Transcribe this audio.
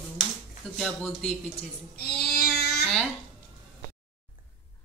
तो क्या बोलती है पीछे से? हैं?